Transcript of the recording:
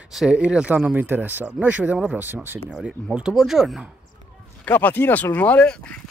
Se in realtà non vi interessa. Noi ci vediamo alla prossima, signori. Molto buongiorno. Capatina sul mare.